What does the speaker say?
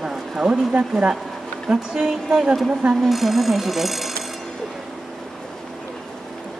香桜、学習院大学の3年生の選手です。